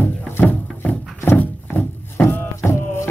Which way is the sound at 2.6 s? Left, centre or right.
Left.